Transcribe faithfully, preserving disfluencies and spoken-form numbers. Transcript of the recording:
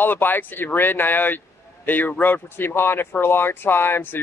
All the bikes that you've ridden, I know that you rode for Team Honda for a long time, so.